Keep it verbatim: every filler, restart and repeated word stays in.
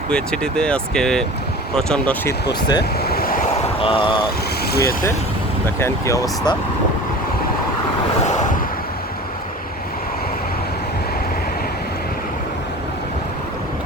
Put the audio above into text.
Kuwait সিটিতে আজকে প্রচণ্ড শীত পড়ছে। কুয়েতে দেখেন কি অবস্থা।